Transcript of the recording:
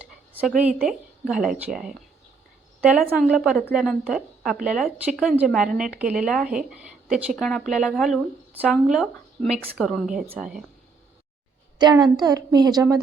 सगळी इथे घालायची आहे. त्याला चांगलं परतल्यानंतर आपल्याला चिकन जे मॅरिनेट केलेलं आहे ते चिकन आपल्याला घालून चांगलं मिक्स करून घ्यायचं आहे. त्यानंतर मी ह्याच्यामध्ये.